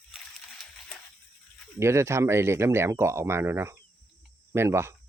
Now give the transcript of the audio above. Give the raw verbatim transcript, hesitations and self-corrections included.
เดี๋ยวจะทำไอ้เหล็กแหลมๆเกาะออกมาหน่อยเนาะ แม่นบ่?